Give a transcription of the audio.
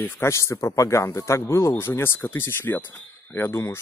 В качестве пропаганды. Так было уже несколько тысяч лет. Я думаю,